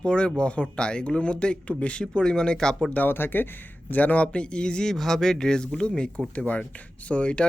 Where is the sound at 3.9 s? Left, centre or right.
Left.